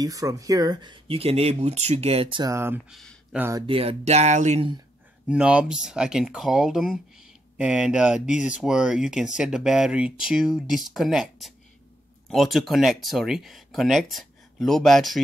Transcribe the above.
From here, you can able to get their dialing knobs, I can call them, and this is where you can set the battery to disconnect or to connect, sorry, connect, low battery.